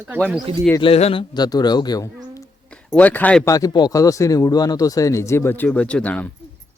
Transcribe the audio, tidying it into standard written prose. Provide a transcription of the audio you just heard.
ઓય મૂકી દઈએ એટલે છે ને જતું રહું કેવું. ઓય ખાય પાકી પોખો તો છે નહીં, ઉડવાનો તો છે નહીં, જે બચ્યો એ બચ્યો તાણમ.